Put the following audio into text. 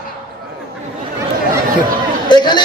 এখানে।